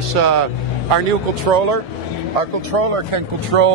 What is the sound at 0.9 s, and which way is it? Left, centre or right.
Speech, right.